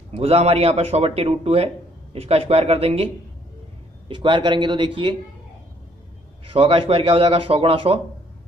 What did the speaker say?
भुजा हमारी यहाँ पर 100/√2 है, इसका स्क्वायर कर देंगे। स्क्वायर करेंगे तो देखिए 100 का स्क्वायर क्या हो जाएगा, 100 गुणा 100।